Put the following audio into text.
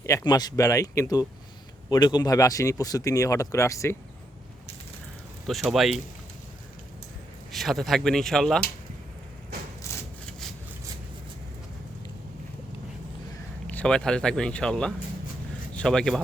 এক মাস বেড়াই, কিন্তু ওইরকমভাবে আসিনি, প্রস্তুতি নিয়ে হঠাৎ করে আসছি। তো সবাই সাথে থাকবেন ইনশাল্লাহ, সবাই সাথে থাকবেন ইনশাল্লাহ। সবাইকে ভালো।